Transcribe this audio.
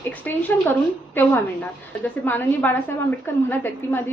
Extension करून तेव्हा मिळणार. जसे माननीय बाळासाहेब आंबेडकर म्हणत आहेत की माझी.